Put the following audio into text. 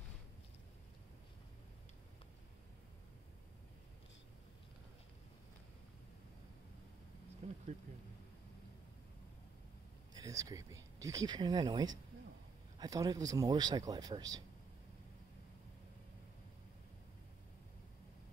It's kind of creepy in here. It is creepy. Do you keep hearing that noise? Yeah. I thought it was a motorcycle at first.